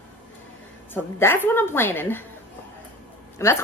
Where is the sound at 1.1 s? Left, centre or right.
Centre.